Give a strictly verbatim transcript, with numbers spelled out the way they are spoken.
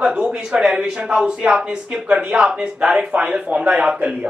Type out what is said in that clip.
दो पेज का डेरिवेशन था उसे आपने स्किप कर दिया, आपने direct final formula याद कर लिया।